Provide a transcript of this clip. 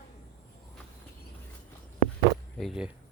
এই যে।